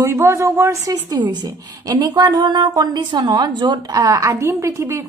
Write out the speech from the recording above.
জৈৱ যৌগৰ সৃষ্টি হৈছে। এনেকুৱা ধৰণৰ কণ্ডিশ্যনত য'ত আদিম পৃথিৱীৰ।